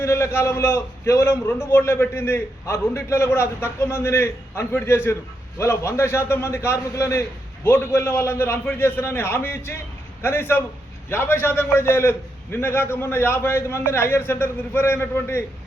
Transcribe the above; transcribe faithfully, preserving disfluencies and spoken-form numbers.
నెలల కాలంలో కేవలం రెండు బోర్డులే పెట్టింది. ఆ రెండిట్లలో కూడా అతి తక్కువ మందిని అన్ఫిట్ చేశారు. ఇవాళ వంద శాతం మంది కార్మికులని బోర్డుకు వెళ్ళిన వాళ్ళందరూ అన్ఫిట్ చేస్తానని హామీ ఇచ్చి కనీసం యాభై శాతం కూడా చేయలేదు. నిన్నగాక మొన్న యాభై ఐదు మందిని హయ్యర్ సెంటర్కు రిఫర్ అయినటువంటి.